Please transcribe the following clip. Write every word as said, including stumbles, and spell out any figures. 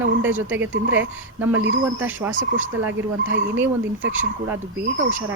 ಉಂಡೆ ಜೊತೆಗೆ ತಿಂದರೆ ನಮ್ಮಲ್ಲಿರುವಂಥ ಶ್ವಾಸಕೋಶದಲ್ಲಾಗಿರುವಂತಹ ಏನೇ ಒಂದು ಇನ್ಫೆಕ್ಷನ್ ಕೂಡ ಅದು ಬೇಗ ಹುಷಾರಾಗುತ್ತೆ.